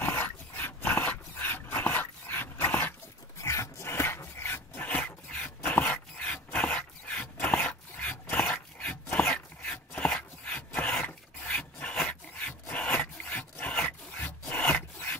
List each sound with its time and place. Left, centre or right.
0.0 s dog: left
3.3 s dog: left
4.8 s a sound: centre
8.5 s dog: centre
10.1 s a sound: centre
11.1 s rub: centre